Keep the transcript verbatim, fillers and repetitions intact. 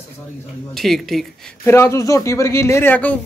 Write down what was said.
सारी की सारी। ठीक ठीक। फिर आज उस झोटी पर की ले रहा।